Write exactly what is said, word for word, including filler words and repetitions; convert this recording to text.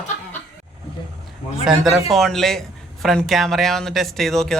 സെൻട്ര ഫോണില് front camera വന്ന് test ചെയ്ത് നോക്കിയത്.